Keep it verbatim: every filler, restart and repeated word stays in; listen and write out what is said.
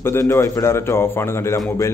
ഇപ്പോൾ ഇതിന്റെ wifi direct ഓഫാണ്, കണ്ടില്ല. മൊബൈൽ.